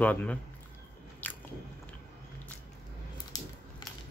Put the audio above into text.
स्वाद में।